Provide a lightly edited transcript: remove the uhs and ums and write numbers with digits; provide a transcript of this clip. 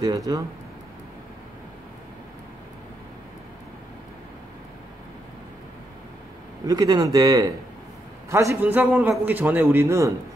돼야죠. 이렇게 되는데 다시 분사구문을 바꾸기 전에 우리는